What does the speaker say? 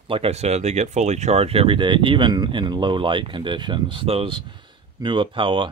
Like I said, they get fully charged every day, even in low light conditions. Those Newpowa